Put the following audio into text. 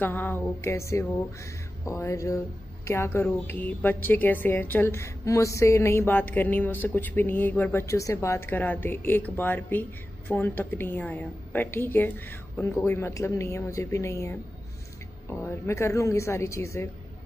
कहाँ हो, कैसे हो और क्या करोगी, बच्चे कैसे हैं, चल मुझसे नहीं बात करनी, मुझसे कुछ भी नहीं है, एक बार बच्चों से बात करा दे। एक बार भी फ़ोन तक नहीं आया। पर ठीक है, उनको कोई मतलब नहीं है, मुझे भी नहीं है, और मैं कर लूँगी सारी चीज़ें।